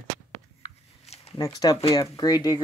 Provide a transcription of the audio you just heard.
Next up we have Gravedigger.